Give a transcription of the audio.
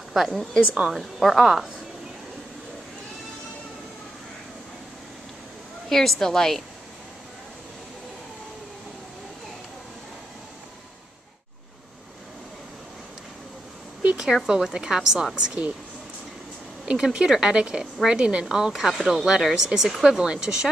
Button is on or off. Here's the light. Be careful with the caps lock key. In computer etiquette, writing in all capital letters is equivalent to shouting.